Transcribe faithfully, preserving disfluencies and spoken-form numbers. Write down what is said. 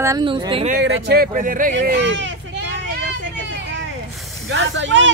Darnos usted. De regre, Chepe, de regre. Se cae, yo sé que se cae. Garza.